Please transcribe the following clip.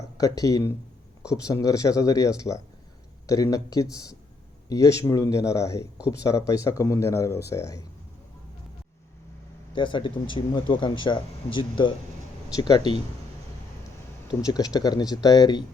कठीण, खूप संघर्षाचा जरी असला तरी नक्कीच यश मिळवून देणारा आहे, खूप सारा पैसा कमवून देणारा व्यवसाय आहे. त्यासाठी तुमची महत्त्वाकांक्षा, जिद्द, चिकाटी, तुमची कष्ट करण्याची तयारी.